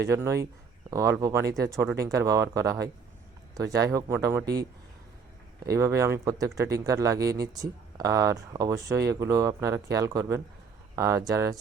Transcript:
সেজন্যই অল্প পানিতে ছোটো টিঙ্কার ব্যবহার করা হয়। তো যাই হোক, মোটামুটি এইভাবে আমি প্রত্যেকটা টিঙ্কার লাগিয়ে নিচ্ছি। আর অবশ্যই এগুলো আপনারা খেয়াল করবেন। আর যারা